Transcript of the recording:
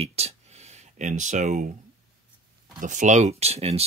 And so the float and